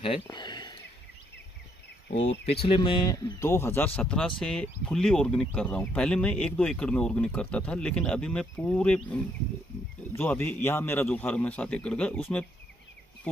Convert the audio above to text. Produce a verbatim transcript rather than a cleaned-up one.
है। और पिछले मैं दो हज़ार सत्रह से फुल्ली ऑर्गेनिक कर रहा हूँ। पहले मैं एक दो एकड़ में ऑर्गेनिक करता था, लेकिन अभी मैं पूरे जो अभी यहाँ मेरा जो फार्म है सात एकड़ का, उसमें।